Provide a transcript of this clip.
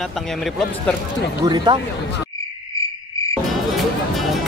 Binatang yang mirip lobster, gurita.